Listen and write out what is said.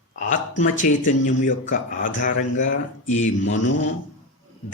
ఆత్మ చైతన్యం యొక్క ఆధారంగా ఈ మనో.